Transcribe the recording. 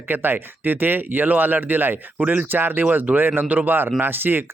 शक्यता आहे, तिथे येलो अलर्ट दिला आहे. पुढील 4 दिवस धुळे, नंदुरबार, नाशिक.